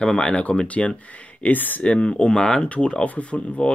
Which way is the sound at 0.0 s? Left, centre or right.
Centre.